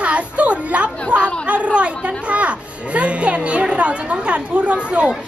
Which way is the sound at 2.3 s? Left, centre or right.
Right.